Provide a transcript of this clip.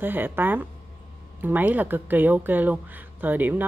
Thế hệ 8. Máy là cực kỳ ok luôn. Thời điểm đó.